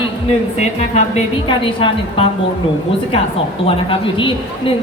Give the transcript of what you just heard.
อีก 1 เซตนะครับเบบี้กาเนชา1ปังบวกหนูมูสกะ2ตัวนะครับ อยู่ที่